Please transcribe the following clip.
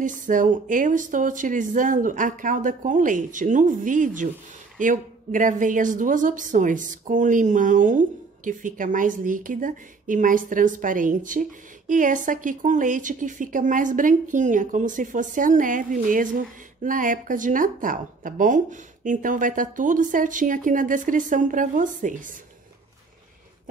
Eu estou utilizando a calda com leite. No vídeo, eu gravei as duas opções, com limão, que fica mais líquida e mais transparente, e essa aqui com leite, que fica mais branquinha, como se fosse a neve mesmo na época de Natal, tá bom? Então, vai tá tudo certinho aqui na descrição pra vocês.